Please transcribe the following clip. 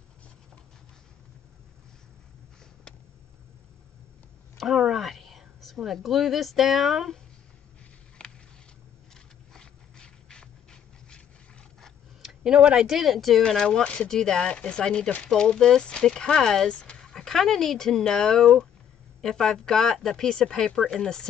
Alrighty, so I'm going to glue this down. You know what I didn't do, and I want to do that, is I need to fold this because I kind of need to know if I've got the piece of paper in the